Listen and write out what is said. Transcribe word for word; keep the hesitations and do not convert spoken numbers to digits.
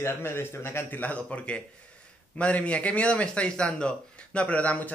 Tirarme desde un acantilado porque... Madre mía, qué miedo me estáis dando. No, pero da mucha